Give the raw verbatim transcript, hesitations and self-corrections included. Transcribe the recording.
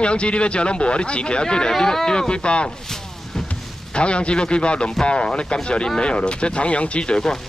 洋鸡你欲食拢无啊？你钱摕较紧来，你欲你欲几包？唐扬鸡欲几包？两包啊！按呢感谢你没有了。这唐扬鸡腿块。